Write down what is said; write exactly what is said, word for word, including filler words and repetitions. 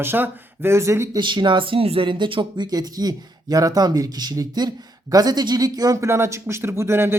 Paşa ve özellikle Şinasi'nin üzerinde çok büyük etki yaratan bir kişiliktir. Gazetecilik ön plana çıkmıştır bu dönemde.